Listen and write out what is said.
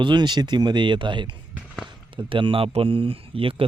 अजून शेतीमध्ये येत आहेत, तर त्यांना आपण एकच.